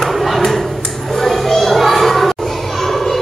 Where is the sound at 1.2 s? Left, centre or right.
Centre.